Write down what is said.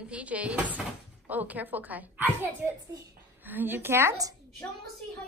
PJs. Oh, careful, Kai. I can't do it. You can't? Show me see how.